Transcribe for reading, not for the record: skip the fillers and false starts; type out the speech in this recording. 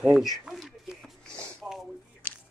Page.